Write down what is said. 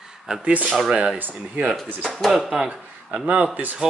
And this area is in here, this is fuel tank, and now this whole